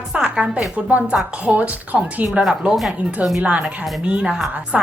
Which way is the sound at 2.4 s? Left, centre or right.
Centre.